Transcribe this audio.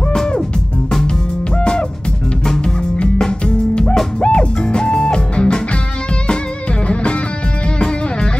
(no speech)